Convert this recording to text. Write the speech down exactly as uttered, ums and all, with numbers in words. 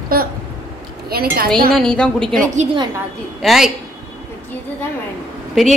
எனக்கு மெயினா நீ தான் குடிக்கணும். எனக்கு இது வேண்டாம், அது. ஏய், எனக்கு இதுதான் வேணும். பெரிய.